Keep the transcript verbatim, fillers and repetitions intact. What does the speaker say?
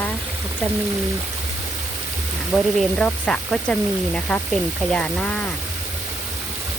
ก็จะมี บริเวณรอบสระก็จะมีนะคะ เป็นพญานาค